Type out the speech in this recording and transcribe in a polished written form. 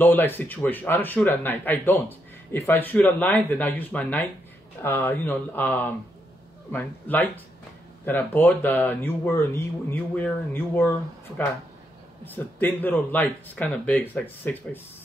Low light situation. I don't shoot at night. I don't. If I shoot at night, then I use my night, my light that I bought, the Neewer, forgot. It's a thin little light. It's kind of big. It's like 6 by